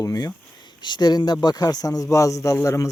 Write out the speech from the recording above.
Olmuyor. İçlerinde bakarsanız bazı dallarımız